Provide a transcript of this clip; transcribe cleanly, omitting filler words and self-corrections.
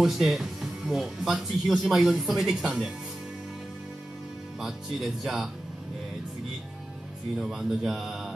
して、もうバッチリ広島色に染めてきたんで、バッチリです。じゃあ、次のバンド、じゃあ。